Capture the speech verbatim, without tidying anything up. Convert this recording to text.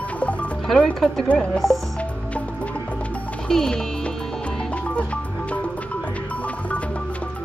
How do I cut the grass? He.